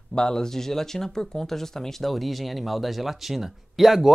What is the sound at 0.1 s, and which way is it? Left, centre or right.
Speech, centre.